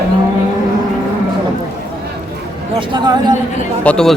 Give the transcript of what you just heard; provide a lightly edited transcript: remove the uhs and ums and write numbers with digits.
কত বলছে?